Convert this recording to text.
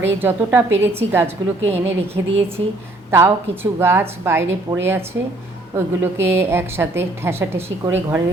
যতটা পেরেছি গাছগুলোকে এনে রেখে দিয়েছি, তাও কিছু গাছ বাইরে পড়ে আছে, ওইগুলোকে একসাথে ঠেসাঠেসি করে ঘরে।